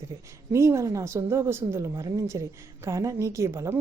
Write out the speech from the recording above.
నీ వలన సుందోపసుందులు మరణించిరి. కాన నీకీ బలము.